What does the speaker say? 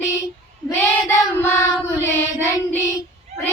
భేదం మాకు లేదండి.